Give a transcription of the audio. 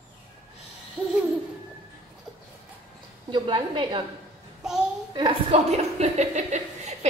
យប់ឡើងដេកអត់? ដេក ស្គាល់ទៀត។